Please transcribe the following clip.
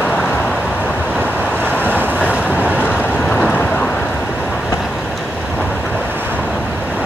(no speech)